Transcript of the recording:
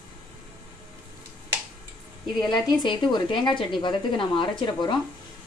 இது எல்லாத்தையும் சேர்த்து ஒரு தேங்காய் சட்னி பதத்துக்கு நம்ம அரைச்சிட போகிறோம்.